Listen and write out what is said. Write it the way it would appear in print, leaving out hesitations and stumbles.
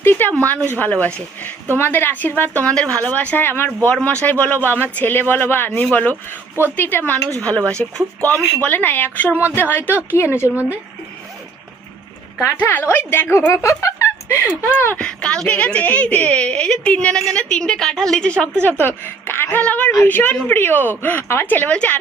প্রতিটা মানুষ ভালোবাসে। তোমাদের আশীর্বাদ, তোমাদের ভালোবাসায় আমার বর মশাই বলো বা আমার ছেলে বলো বা আমি বলো, প্রতিটা মানুষ ভালোবাসে। খুব কম বলে না, 100-র মধ্যে হয়তো কি এনেছে ওর মধ্যে কাঁঠাল, ওই দেখো কালকে গেছে, এই যে তিনজনের জন্য তিনটে কাঁঠাল দিচ্ছে, শক্ত শক্ত কাঁঠাল আমার ভীষণ প্রিয়। আমার ছেলে বলছে আর।